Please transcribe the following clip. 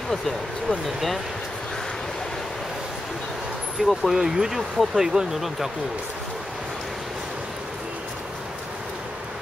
찍었어요. 찍었는데 찍었고요. Use photo 이걸 누르면 자꾸.